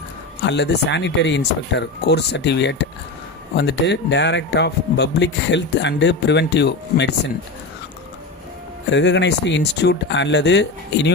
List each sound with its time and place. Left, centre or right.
0.4 s speech: left
8.9 s speech: left